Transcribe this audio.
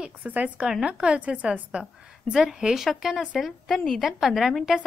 Exercise करणं गरजेचं असतं. जर हे शक्य नसेल तर निदान 15 मिनिटासाठी.